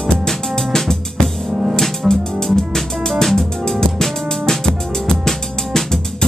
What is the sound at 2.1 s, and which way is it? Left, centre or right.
Music, centre.